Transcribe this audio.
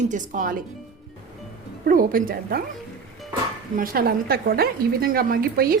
చేసుకోవాలి. ఇప్పుడు ఓపెన్ చేద్దాం. మసాలా అంతా కూడా ఈ విధంగా మగ్గిపోయి.